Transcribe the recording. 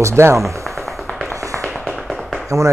Down. And when I